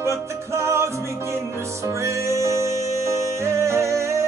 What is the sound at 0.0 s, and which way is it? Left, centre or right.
Music, right.